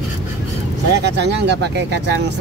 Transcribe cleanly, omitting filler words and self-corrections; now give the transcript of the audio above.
Saya kacangnya nggak pakai kacang.